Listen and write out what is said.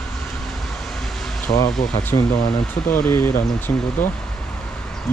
저하고 같이 운동하는 투덜이라는 친구도.